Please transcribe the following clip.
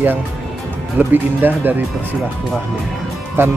Yang lebih indah dari bersilaturahmi.